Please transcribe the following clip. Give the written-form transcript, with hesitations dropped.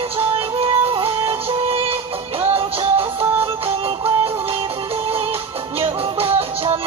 Trời nghiêng hề chi, đường Trường Sơn từng quen nhịp đi, những bước chân.